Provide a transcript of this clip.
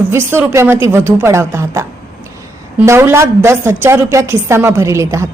2600 રૂપિયામાંથી વધુ પડાવતા હતા. 9,10,000 રૂપિયા ખિસ્સામાં ભરી લીધા હતા.